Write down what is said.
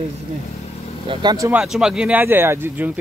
Kan cuma gini aja ya, Jung.